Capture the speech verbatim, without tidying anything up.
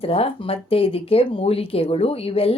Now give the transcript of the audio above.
ಮತ್ತು ಇದಕ್ಕೆ ಮೂಲಿಕೆಗಳು ಇವೆಲ್ಲ.